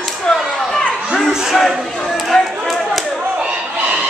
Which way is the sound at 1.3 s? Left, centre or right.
Centre.